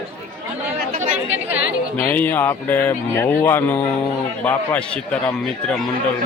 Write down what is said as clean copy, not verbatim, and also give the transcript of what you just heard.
ને અહીંયા આપણે મહુવાનું બાપા સીતારામ મિત્ર મંડળ.